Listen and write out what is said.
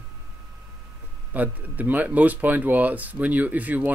But the most point was if you want.